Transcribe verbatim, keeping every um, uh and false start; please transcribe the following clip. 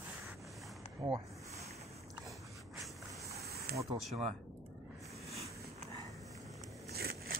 О, вот толщина.